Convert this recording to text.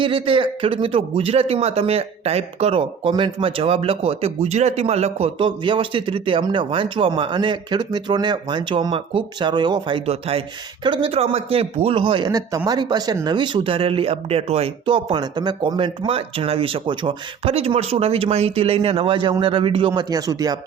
રીતે ખેડૂત મિત્રો, ગુજરાતીમાં તમે ટાઈપ કરો, કોમેન્ટમાં જવાબ લખો, તે ગુજરાતીમાં લખો તો વ્યવસ્થિત રીતે અમને વાંચવામાં અને ખેડૂત મિત્રોને વાંચવામાં ખૂબ સારો એવો ફાયદો થાય. ખેડૂત મિત્રો, આમાં ક્યાંય ભૂલ હોય અને તમારી પાસે નવી સુધારેલી અપડેટ હોય તો પણ તમે કોમેન્ટમાં જણાવી શકો છો. ફરી જ મળશું નવી જ માહિતી લઈને નવા જ આવનારા વિડીયોમાં. ત્યાં સુધી આપ.